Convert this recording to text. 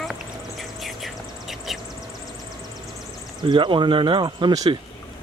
We got one in there now. Let me see.